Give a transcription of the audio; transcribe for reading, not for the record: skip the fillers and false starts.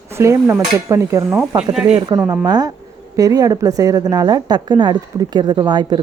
Flame நம்ம check பண்ணிக்கிறணும், பக்கத்துலேயே இருக்கணும். நம்ம பெரிய அடுப்பில் செய்கிறதுனால டக்குன்னு அடுப்பு பிடிக்கிறதுக்கு வாய்ப்பு.